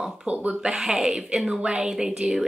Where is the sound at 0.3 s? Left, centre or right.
Right.